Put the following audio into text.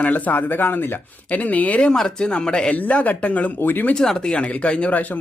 സാധ്യത കാണുന്നില്ല. ഇനി നേരെ മറിച്ച് നമ്മുടെ എല്ലാ ഘട്ടങ്ങളും ഒരുമിച്ച് നടത്തുകയാണെങ്കിൽ, കഴിഞ്ഞ പ്രാവശ്യം